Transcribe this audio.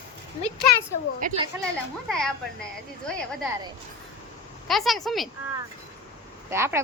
મીઠા છે બહુ. એટલે ખલેલા શું થાય આપણને હજી જોઈએ વધારે. કાસા સુમિત? હા. તો આપણે.